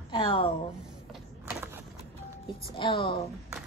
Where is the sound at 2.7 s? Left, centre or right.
Left.